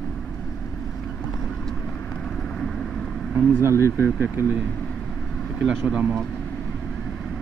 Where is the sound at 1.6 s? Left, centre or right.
Centre.